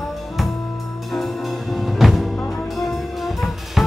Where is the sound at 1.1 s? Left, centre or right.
Centre.